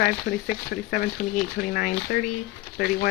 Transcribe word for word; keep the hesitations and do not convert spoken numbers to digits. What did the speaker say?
twenty-six, twenty-seven, twenty-eight, twenty-nine, thirty, thirty-one.